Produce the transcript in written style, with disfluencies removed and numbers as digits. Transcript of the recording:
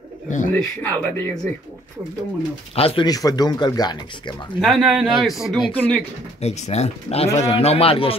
Dat is nicht schneller, die Gesicht. Verdomme nog. Hast du nicht verdunkelt, gar nichts gemacht? Nein, nein, nein, verdunkeln nichts. Nichts, ne? Einfach so, normal.